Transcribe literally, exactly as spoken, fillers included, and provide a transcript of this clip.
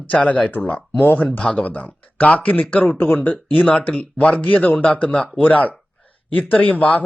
ചാലകായിട്ടുള്ള മോഹൻ ഭാഗവതാണ്. കാക്കി നിക്കറിട്ടുകൊണ്ട് ഈ നാട്ടിൽ വർഗീയത ഉണ്ടാക്കുന്ന ഒരാൾ ഇത്രയും വാഹ.